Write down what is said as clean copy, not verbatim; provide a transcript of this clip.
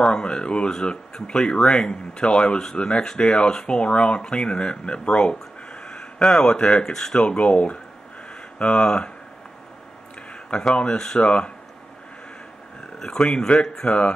It was a complete ring until the next day I was fooling around cleaning it and it broke. Ah, what the heck, it's still gold. I found this Queen Vic.